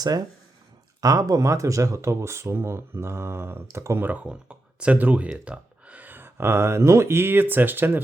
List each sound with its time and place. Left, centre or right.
1.0 s speech: right